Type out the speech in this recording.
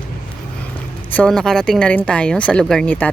So nakarating na rin tayo sa lugar ni